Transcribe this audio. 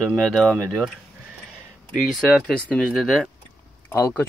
Sönmeye devam ediyor. Bilgisayar testimizde de halka.